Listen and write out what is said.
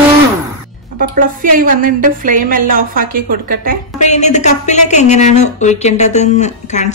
അപ്പൊ പ്ലഫി ആയി വന്നിട്ടുണ്ട്. ഫ്ലെയിം എല്ലാം ഓഫാക്കി കൊടുക്കട്ടെ. അപ്പൊ ഇനി ഇത് കപ്പിലേക്ക് എങ്ങനെയാണ് ഒഴിക്കേണ്ടതെന്ന് കാണിച്ചു.